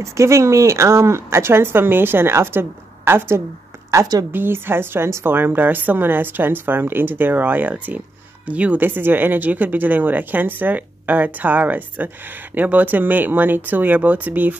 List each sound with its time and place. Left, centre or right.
0.0 s a woman's voice: right